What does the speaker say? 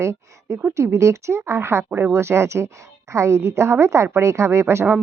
দেখো টিভি দেখছে আর হাঁ করে বসে আছে, খাইয়ে দিতে হবে তারপরে খাবে। এপাশে আমার।